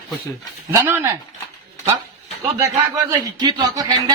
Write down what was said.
হৈছে। জান নাই? তোৰ দেখা গৈ যে শিক্ষিত আকৌ।